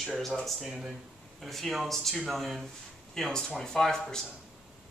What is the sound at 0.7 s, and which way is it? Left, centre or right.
Speech, centre.